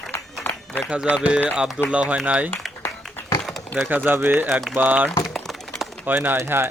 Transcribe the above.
দেখা যাবে আব্দুল্লাহ হয় নাই, দেখা যাবে একবার হয় নাই। হ্যাঁ।